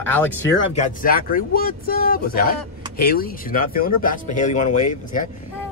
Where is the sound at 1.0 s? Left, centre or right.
Left.